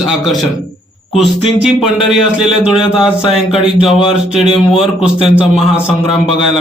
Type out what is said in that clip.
आकर्षण. कुस्तींची पंढरी असलेल्या धुळ्यात आज सायंकाळी जवाहर स्टेडियमवर कुस्त्यांचा महासंग्राम बघायला.